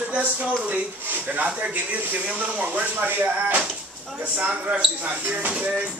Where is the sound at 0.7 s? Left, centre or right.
Right.